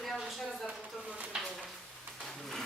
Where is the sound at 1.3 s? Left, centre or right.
Right.